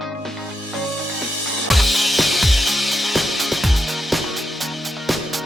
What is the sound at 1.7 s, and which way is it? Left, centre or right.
Music, centre.